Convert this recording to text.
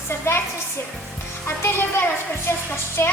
Сердець усіх. А ти люби нас, пречиста, щиро.